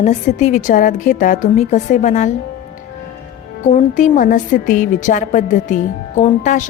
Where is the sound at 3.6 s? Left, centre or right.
Left.